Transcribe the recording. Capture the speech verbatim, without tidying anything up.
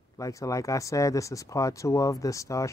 Like so, like I said, this is part two of the Star.